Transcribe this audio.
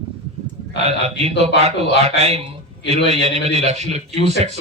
దీంతో పాటు ఆ టైం 28 లక్షల క్యూసెక్స్.